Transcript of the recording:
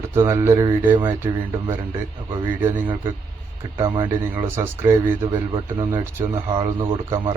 അടുത്ത നല്ലൊരു വീഡിയോയുമായിട്ട് വീണ്ടും വരുന്നുണ്ട്. അപ്പോൾ വീഡിയോ നിങ്ങൾക്ക് കിട്ടാൻ വേണ്ടി നിങ്ങൾ സബ്സ്ക്രൈബ് ചെയ്ത് ബെൽ ബട്ടൺ ഒന്ന് അടിച്ചൊന്ന് ഹാളൊന്ന് കൊടുക്കാൻ.